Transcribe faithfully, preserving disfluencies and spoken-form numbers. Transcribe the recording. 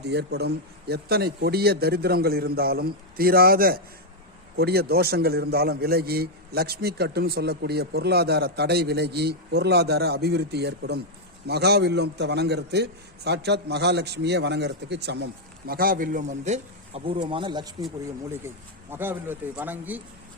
ஏற்படும். எத்தனை கொடிய தரித்திரங்கள் இருந்தாலும், தீராத கொடிய தோஷங்கள் இருந்தாலும் விலகி, லக்ஷ்மி கட்டுன்னு சொல்லக்கூடிய பொருளாதார தடை விலகி பொருளாதார அபிவிருத்தி ஏற்படும். மகாவில்வத்தை வணங்குறது சாட்சாத் மகாலட்சுமியை வணங்குறதுக்கு சமம். மகாவில்வம் வந்து அபூர்வமான லக்ஷ்மிக்குரிய மூலிகை. மகாவில்வத்தை வணங்கி.